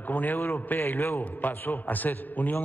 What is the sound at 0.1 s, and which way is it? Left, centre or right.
A man's voice, left.